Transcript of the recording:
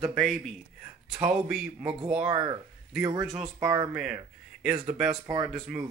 The baby. Tobey Maguire, the original Spider-Man, is the best part of this movie.